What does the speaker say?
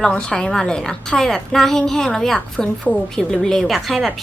ลองใช้มาเลยนะ ใครแบบหน้าแห้งๆ แล้วอยากฟื้นฟูผิวเร็วๆ อยากให้แบบ